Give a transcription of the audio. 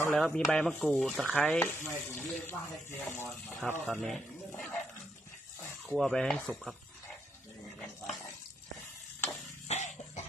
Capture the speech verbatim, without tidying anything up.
แล้วมีใบมะกรูดตะไคร้ ครับตอนนี้ คั่วไปให้สุกครับ